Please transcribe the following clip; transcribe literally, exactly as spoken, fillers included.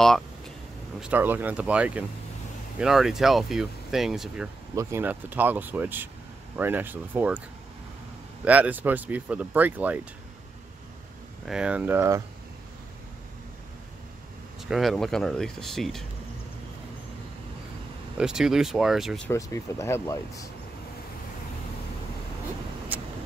We start looking at the bike, and you can already tell a few things if you're looking at the toggle switch right next to the fork. That is supposed to be for the brake light. And uh, let's go ahead and look underneath the seat. Those two loose wires are supposed to be for the headlights.